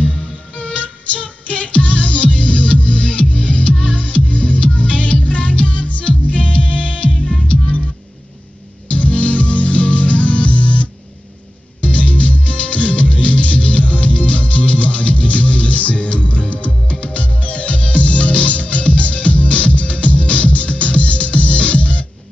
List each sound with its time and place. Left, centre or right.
0.6 s music: left
8.8 s music: left